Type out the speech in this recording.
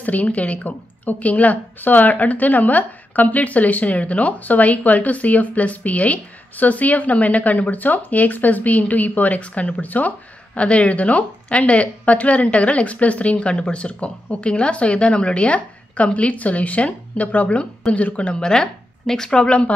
3ன்னு கிடைக்கும். ஓகேங்களா? ஸோ அடுத்து நம்ம கம்ப்ளீட் சொல்யூஷன் எழுதணும். So y equal to CF plus PI. So CF நம்ம என்ன கண்டுபிடிச்சோம்? Ax plus b into e power x கண்டுபிடிச்சோம். அதை எழுதணும். And particular integral x plus 3ன்னு கண்டுபிடிச்சிருக்கோம். ஓகேங்களா? ஸோ இதுதான் நம்மளுடைய கம்ப்ளீட் சொல்யூஷன். இந்த ப்ராப்ளம் புரிஞ்சிருக்கும் நம்புறேன். Next problem.